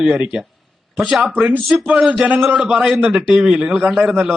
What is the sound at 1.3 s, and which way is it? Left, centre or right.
Speech, right.